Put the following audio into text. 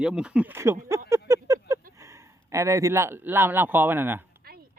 ดี๋ยวมึงเกือบ อะไรที่ล่ามคอไว้นั่นน่ะ ไอ้